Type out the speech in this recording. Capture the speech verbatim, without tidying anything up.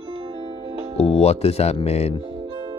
What does that mean?